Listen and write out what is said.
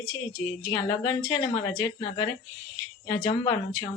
છે, જ્યાં લગ્ન છે ને મારા જેઠના ઘરે, ત્યાં જમવાનું છે.